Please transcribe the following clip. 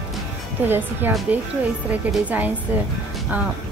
तो जैसे कि आप देख रहे हो इस तरह के डिज़ाइंस।